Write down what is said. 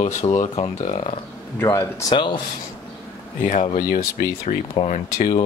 Closer look on the drive itself. You have a USB 3.2.